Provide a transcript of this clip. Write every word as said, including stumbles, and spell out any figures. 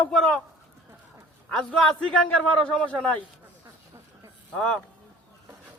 করো। আজকে আসি গাঙ্গের ভারো, সমস্যা নাই। হ্যাঁ।